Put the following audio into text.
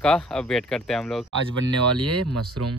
का अब वेट करते हैं हम लोग। आज बनने वाली है मशरूम।